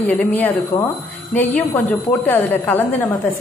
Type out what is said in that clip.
எளிமையாக இருக்கும். நெய்யும் கொஞ்சம் போட்டு அதில் கலந்து நம்ம.